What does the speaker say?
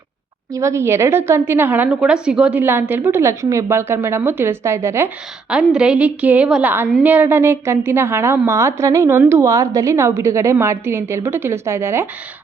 ಇವಾಗ ಎರಡು ಕಂತಿನ ಹಣನೂ ಕೂಡ ಸಿಗೋದಿಲ್ಲ ಅಂತ ಹೇಳ್ಬಿಟ್ಟು ಲಕ್ಷ್ಮೀ ಹೆಬ್ಬಾಳ್ಕರ್ ಮೇಡಮು ತಿಳಿಸ್ತಾ ಇದ್ದಾರೆ. ಅಂದರೆ ಇಲ್ಲಿ ಕೇವಲ 12ನೇ ಕಂತಿನ ಹಣ ಮಾತ್ರನೇ ಇನ್ನೊಂದು ವಾರದಲ್ಲಿ ನಾವು ಬಿಡುಗಡೆ ಮಾಡ್ತೀವಿ ಅಂತ ಹೇಳ್ಬಿಟ್ಟು ತಿಳಿಸ್ತಾ ಇದ್ದಾರೆ.